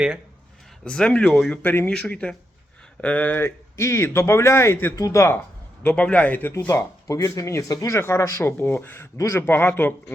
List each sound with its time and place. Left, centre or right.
0.9 s a man's voice: centre
1.6 s speech: left
1.9 s a man's voice: centre
3.8 s speech: left
4.9 s speech: left
5.8 s a man's voice: centre
6.7 s speech: left